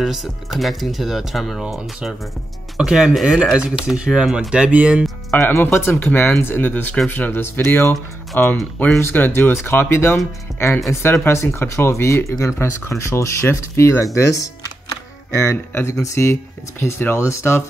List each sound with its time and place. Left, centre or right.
0.0 s speech: centre
2.8 s speech: centre
5.3 s speech: left